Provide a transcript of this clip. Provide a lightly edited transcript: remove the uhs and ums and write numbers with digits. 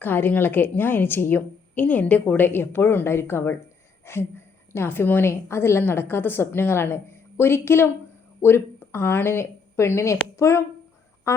കാര്യങ്ങളൊക്കെ ഞാൻ ഇനി ചെയ്യും. ഇനി എന്റെ കൂടെ എപ്പോഴും ഉണ്ടായിരിക്കും അവൾ. നാഫിമോനെ, അതെല്ലാം നടക്കാത്ത സ്വപ്നങ്ങളാണ്. ഒരിക്കലും ഒരു ആണിനെ പെണ്ണിനെ എപ്പോഴും.